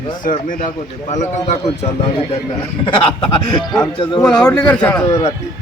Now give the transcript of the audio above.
Sir नाही दाखवते, पालकच दाखवून चाललो आम्ही त्यांना. आमच्या जवळ तुम्हाला आवडली का शाळा? राहते.